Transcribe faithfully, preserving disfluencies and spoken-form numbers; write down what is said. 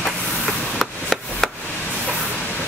(no speech)